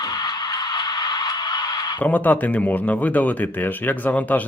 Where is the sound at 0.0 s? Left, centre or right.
Left.